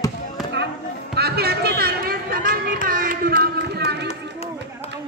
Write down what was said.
काफी अच्छी सर्विस, संभल नहीं पाए दोनों को खिलाड़ी।